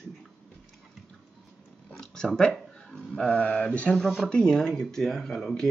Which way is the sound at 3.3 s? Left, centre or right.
Left.